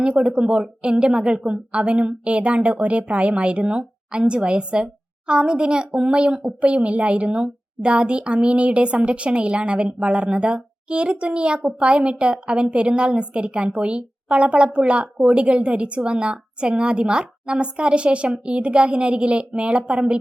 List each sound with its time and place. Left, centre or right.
0.0 s a woman's voice: centre